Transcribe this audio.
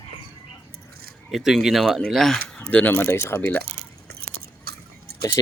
Ito yung ginawa nila. Doon naman tayo sa kabila. Kasi